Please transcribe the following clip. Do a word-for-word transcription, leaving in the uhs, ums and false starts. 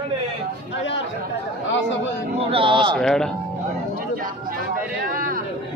Cross वैड़।